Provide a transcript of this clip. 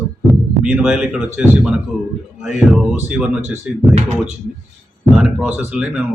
Mean while ఇక్కడ వచ్చేసి మనకు OC1 వచ్చేసి అయిపో వచ్చింది. దాని ప్రాసెస్ని మేము.